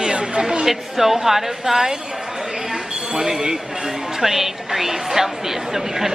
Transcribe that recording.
It's so hot outside. 28 degrees. 28 degrees Celsius, so we couldn't.